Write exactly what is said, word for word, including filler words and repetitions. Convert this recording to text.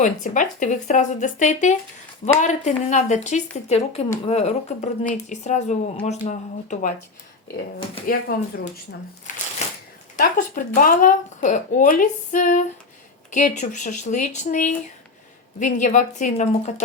Бачите, ви їх зразу достаєте, варите, не треба чистити, руки, е, руки бруднить і зразу можна готувати, е, як вам зручно. Також придбала Оліс кетчуп шашличний. Він є в акційному каталозі.